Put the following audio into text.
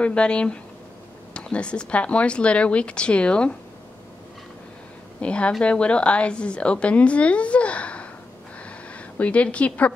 Everybody, this is Patmore's litter week 2. They have their little eyes open. We did keep